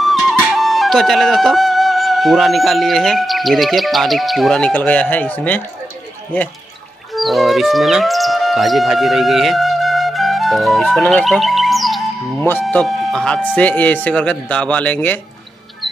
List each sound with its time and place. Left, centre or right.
0.0 s speech: centre
7.2 s speech: centre